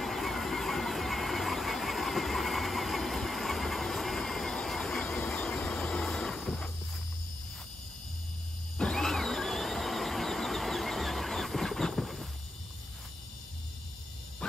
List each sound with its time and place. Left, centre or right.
0.0 s vehicle: centre
8.7 s wild animals: centre